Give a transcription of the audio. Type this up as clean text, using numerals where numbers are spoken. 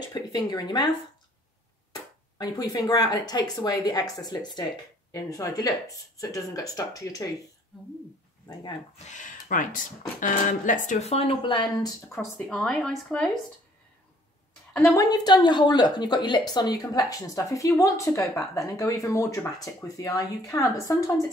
You put your finger in your mouth and you pull your finger out and it takes away the excess lipstick inside your lips so it doesn't get stuck to your teeth. Ooh, there you go. Right, let's do a final blend across the eye, eyes closed. And then when you've done your whole look and you've got your lips on and your complexion and stuff, if you want to go back then and go even more dramatic with the eye, you can, but sometimes it's